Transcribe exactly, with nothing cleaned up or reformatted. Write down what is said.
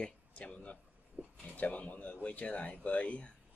Chào mọi người, chào mừng mọi người quay trở lại với.